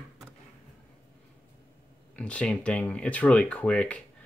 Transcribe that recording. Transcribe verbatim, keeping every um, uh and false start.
And same thing, it's really quick.